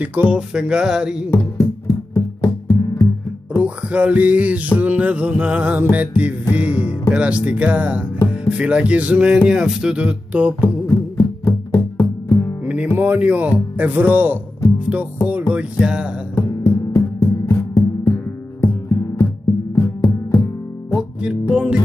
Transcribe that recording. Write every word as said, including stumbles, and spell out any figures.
Φεγγάρι ρουχαλίζουν εδώ με τη βή περαστικά φυλακισμένοι αυτού του τόπου. Μνημόνιο, ευρώ, φτωχολογιά. Ο κυρ.